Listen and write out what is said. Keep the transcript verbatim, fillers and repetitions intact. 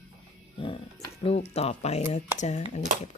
อ่าลูกต่อไปนะจ๊ะ อันนี้เก็บ